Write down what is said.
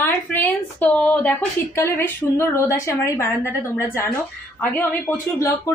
আর friends, তো দেখো শীতকালে বেশ সুন্দর রোদ আসে আমার এই বারান্দাটা, তোমরা জানো। আগেও আমি প্রচুর ব্লগ।